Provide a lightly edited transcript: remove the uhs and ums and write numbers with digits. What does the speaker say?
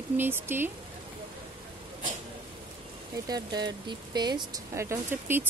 মিষ্টি, এটা deep paste, আর এটা হচ্ছে পিচ।